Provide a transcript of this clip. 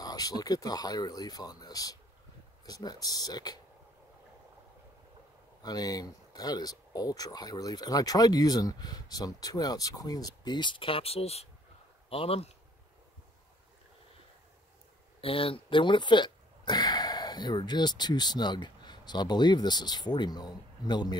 Gosh, look at the high relief on this. Isn't that sick? I mean, that is ultra high relief. And I tried using some 2-ounce Queen's Beast capsules on them, and they wouldn't fit. They were just too snug. So I believe this is 40 millimeter.